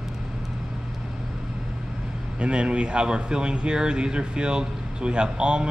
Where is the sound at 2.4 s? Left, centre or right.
Right.